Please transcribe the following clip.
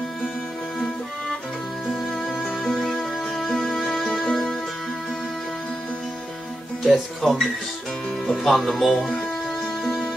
Death comes upon the morn.